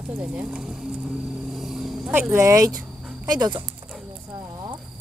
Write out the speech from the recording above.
後でね。はい、wait。はい、どうぞ。あのさ。